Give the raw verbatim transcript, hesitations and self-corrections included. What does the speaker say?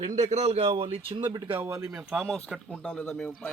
రెండు ఎకరాలు కావాలి, చిన్న బిట్ కావాలి, మేము ఫామ్ హౌస్ కట్టుకుంటాం లేదా మేము.